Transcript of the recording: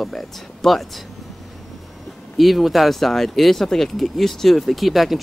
Bit. But even with that aside, it is something I can get used to if they keep back in.